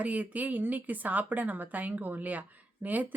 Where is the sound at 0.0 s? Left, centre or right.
Right.